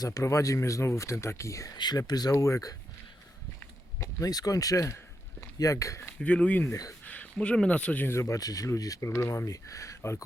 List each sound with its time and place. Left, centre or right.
0.0 s speech: left
1.7 s speech: left
4.0 s speech: left
6.1 s speech: centre
6.7 s speech: left
7.0 s speech: centre
8.0 s speech: left
8.4 s speech: left